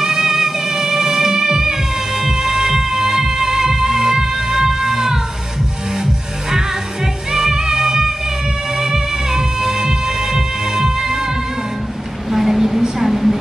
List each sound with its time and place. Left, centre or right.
0.0 s music: centre
7.5 s music: centre
12.3 s a sound: centre